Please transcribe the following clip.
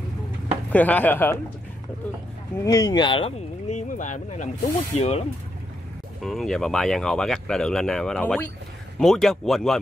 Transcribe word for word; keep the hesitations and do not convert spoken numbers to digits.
Nghi ngờ lắm, nghi mấy bà bữa nay làm chú quýt dừa lắm. Ừ, giờ bà ba giang hồ bà gắt ra đường lên nè, bắt đầu bà muối chứ, quên quên.